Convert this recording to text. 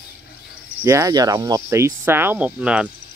Giá dao động 1,6 tỷ một nền.